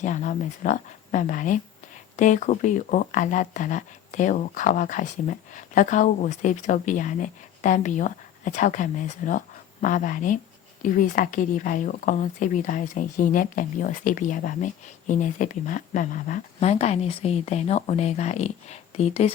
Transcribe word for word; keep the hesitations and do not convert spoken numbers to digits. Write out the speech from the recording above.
အောင်လုပ်မယ်ဆိုတော့မှန်ပါတယ်။手首を洗ったら手を乾かしမယ်လက်ခေါက်ကိုဆေးကြောပြရနဲ့တန်းပြီးတော့အခြောက်ခံမယ်ဆိုတော့မှားပါတယ်။ဒီဝီစာကီဒီပါကိုအကုန်လုံးဆေးပြီးသွားပြီဆိုရင်ရေနဲ့ပြန်ပြီးတော့ဆေးပြရပါမယ်။ရေနဲ့ဆေးပြီးမှမှန်ပါပါ။မန်းကိုင်နေဆိုရင်တဲ့တော့အိုနေကဤဒီသွေး။